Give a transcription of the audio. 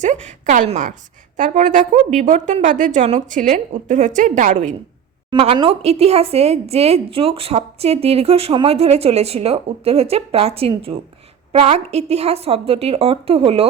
Karl Marx. তারপরে দেখো, বিবর্তনবাদের জনক ছিলেন, উত্তর হচ্ছে ডারউইন। মানব ইতিহাসে যে যুগ সবচেয়ে দীর্ঘ সময় ধরে চলেছিল, উত্তর হচ্ছে প্রাচীন যুগ। প্রাগ ইতিহাস শব্দটির অর্থ হলো।